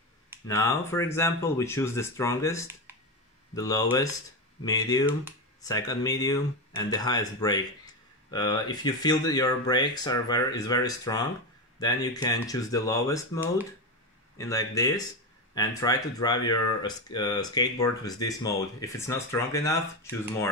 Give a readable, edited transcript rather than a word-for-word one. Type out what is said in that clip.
Now, for example, we choose the strongest, the lowest, medium, second medium, and the highest brake. If you feel that your brakes are very strong, then you can choose the lowest mode in like this and try to drive your skateboard with this mode. If it's not strong enough, choose more.